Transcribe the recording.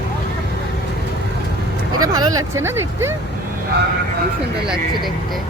এটা ভালো লাগছে না দেখতে? খুব সুন্দর লাগছে দেখতে।